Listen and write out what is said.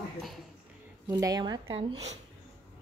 Bunda yang makan.